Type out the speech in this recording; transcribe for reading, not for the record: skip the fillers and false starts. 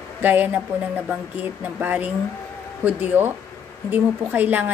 Gaya na po ng nabanggit ng paring Hudyo, hindi mo po kailangan